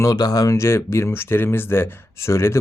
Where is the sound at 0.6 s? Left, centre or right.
Left.